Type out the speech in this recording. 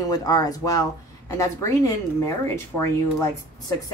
With R as well. And that's bringing in marriage for you, like success.